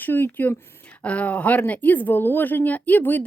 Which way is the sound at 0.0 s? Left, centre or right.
Left.